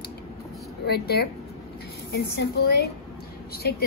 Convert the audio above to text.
Right there. And simply just take